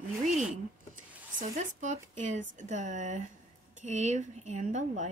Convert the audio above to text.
Reading. So this book is The Cave and the Light.